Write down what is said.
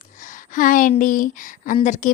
Hi అండి అందరికీ.